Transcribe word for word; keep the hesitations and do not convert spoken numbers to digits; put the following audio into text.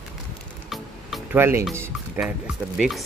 twelve inch, that is the big.